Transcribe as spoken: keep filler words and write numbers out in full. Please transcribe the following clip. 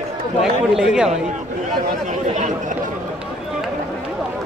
Back foot ले गया भाई।